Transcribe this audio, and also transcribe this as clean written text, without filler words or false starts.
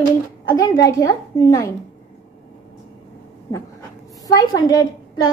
We will again write here 9. Now 500 plus